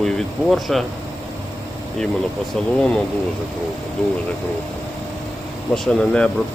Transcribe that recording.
Від Porsche. Іменно по салону дуже круто, дуже круто. Машина не.